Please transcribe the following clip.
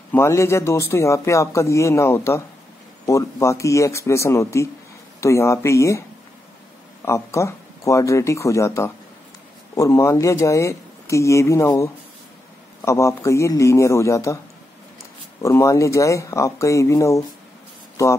मान लिया जाए दोस्तों यहाँ पे आपका ये ना होता और बाकी ये एक्सप्रेशन होती तो यहाँ पे ये आपका क्वाड्रेटिक हो जाता, और मान लिया जाए कि ये भी ना हो, अब आपका ये लीनियर हो जाता, और मान लिया जाए आपका ये भी ना हो तो।